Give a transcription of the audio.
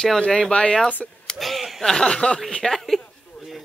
Challenge anybody else? Okay.